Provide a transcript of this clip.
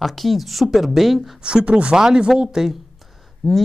Aqui super bem, fui para o Vale e voltei.